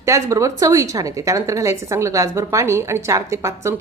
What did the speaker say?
त्याचबरोबर चवही छान येते. त्यानंतर घालायचं चांगलं ग्लासभर पाणी आणि 4 ते 5 चमचे.